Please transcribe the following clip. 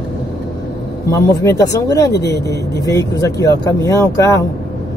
Uma movimentação grande de veículos aqui, ó. Caminhão, carro.